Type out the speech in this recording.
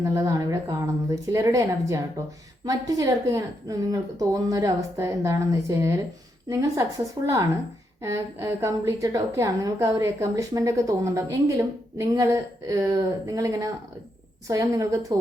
എന്നുള്ളതാണ് ഇവിടെ കാണുന്നത്. ചിലരുടെ എനർജിയാണ് കേട്ടോ. മറ്റു ചിലർക്ക് ഇങ്ങനെ നിങ്ങൾക്ക് തോന്നുന്നൊരവസ്ഥ എന്താണെന്ന് വെച്ച് കഴിഞ്ഞാൽ, നിങ്ങൾ സക്സസ്ഫുള്ളാണ്, കംപ്ലീറ്റഡ് ഒക്കെയാണ്, നിങ്ങൾക്ക് ആ ഒരു അക്കംപ്ലിഷ്മെന്റ് ഒക്കെ തോന്നുന്നുണ്ടാവും. എങ്കിലും നിങ്ങളിങ്ങനെ സ്വയം നിങ്ങൾക്ക്